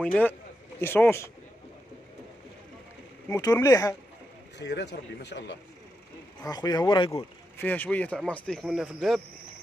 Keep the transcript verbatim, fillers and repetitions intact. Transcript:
ويناء essence، ال moteur مليحة. خيرات ربي ما شاء الله. ها خويا هو راه يقول فيها شوية تاع mastic منا في الباب.